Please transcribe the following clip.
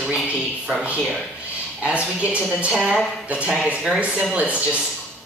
Repeat from here. As we get to the tag, the tag is very simple. It's just